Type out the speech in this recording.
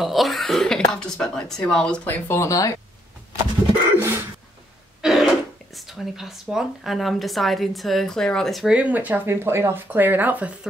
I've just spent like 2 hours playing Fortnite. It's 20 past 1 and I'm deciding to clear out this room, which I've been putting off clearing out for